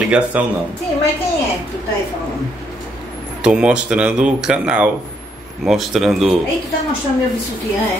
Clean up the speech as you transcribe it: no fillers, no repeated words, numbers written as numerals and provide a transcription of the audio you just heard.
Ligação não. Sim, mas quem é que tu tá aí falando? Tô mostrando o canal. Mostrando. Aí tu tá mostrando meu sutiã, é?